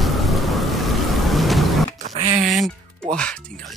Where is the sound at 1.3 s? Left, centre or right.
Centre.